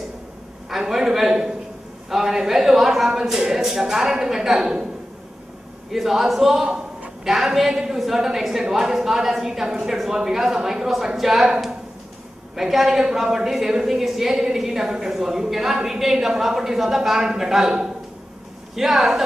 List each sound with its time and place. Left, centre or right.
0.7 s a man's voice: centre
5.9 s a man's voice: centre
6.6 s a sound: centre
7.2 s a woman's voice: centre
12.5 s a woman's voice: centre
18.8 s a man's voice: centre